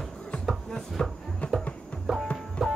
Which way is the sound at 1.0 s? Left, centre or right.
Centre.